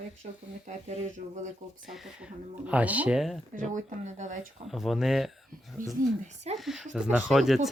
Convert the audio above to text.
Якщо ви пам'ятаєте рижого великого пса, такого не молодого. А ще Живуть там недалечко. Вони Мілінда, сядь, ну що ж ти знаходяться.